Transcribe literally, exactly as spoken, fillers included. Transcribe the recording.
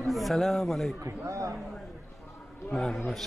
Salam alaikum. Mana.